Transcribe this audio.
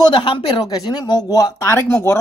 Udah hampir loh guys, ini mau gua tarik, mau gua.